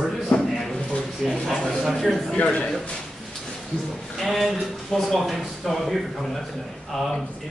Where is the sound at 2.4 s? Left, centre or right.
Left.